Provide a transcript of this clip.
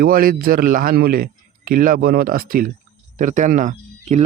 दिवाळीत जर लहान मुले किल्ला बनवत असतील तर त्यांना किल्ला.